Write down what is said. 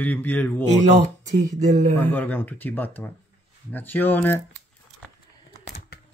Riempire il vuoto. I lotti del... Ancora abbiamo tutti i Batman in azione.